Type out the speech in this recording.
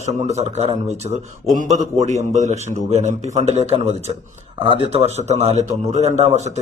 കൊണ്ട് സർക്കാർ അനുവദിച്ചത് 9 കോടി 80 ലക്ഷം രൂപയാണ് MP ഫണ്ടിലേക്ക് അനുവദിച്ചത്. ആദ്യത്തെ വർഷത്തെ 4.90, രണ്ടാം വർഷത്തെ.